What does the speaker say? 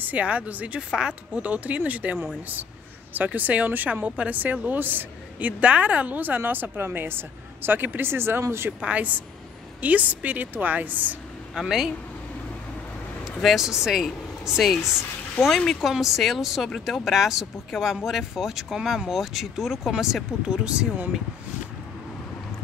E de fato por doutrinas de demônios. Só que o Senhor nos chamou para ser luz e dar à luz a nossa promessa. Só que precisamos de pais espirituais. Amém? Verso 6. Põe-me como selo sobre o teu braço, porque o amor é forte como a morte e duro como a sepultura o ciúme.